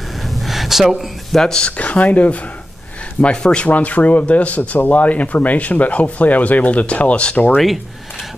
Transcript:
So that's kind of my first run through of this. It's a lot of information, but hopefully I was able to tell a story.